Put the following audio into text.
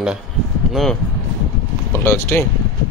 ନା ଭଲ ଲାଗୁଛି ଟି?